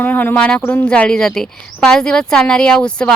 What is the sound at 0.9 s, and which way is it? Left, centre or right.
A woman's voice, centre.